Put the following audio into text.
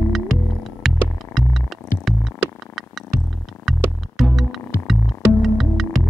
(no speech)